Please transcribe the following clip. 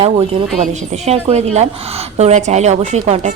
ওই জন্য তোমাদের সাথে শেয়ার করে দিলাম। তোমরা চাইলে অবশ্যই কন্ট্যাক্ট।